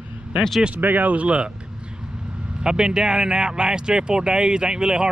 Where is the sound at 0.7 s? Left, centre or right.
Right.